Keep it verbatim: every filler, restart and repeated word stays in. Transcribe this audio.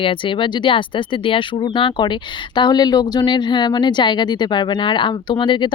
গেছে। এবার যদি আস্তে আস্তে দেওয়া শুরু না করে তাহলে লোকজনের মানে জায়গা দিতে পারবে না। আর তোমাদেরকে তো।